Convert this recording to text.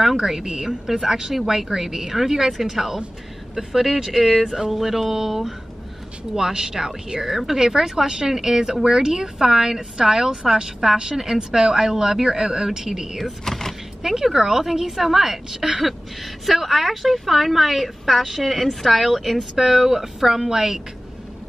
Brown gravy, but it's actually white gravy. I don't know if you guys can tell. The footage is a little washed out here. Okay, first question is, where do you find style slash fashion inspo? I love your OOTDs. Thank you, girl. Thank you so much. So I actually find my fashion and style inspo from like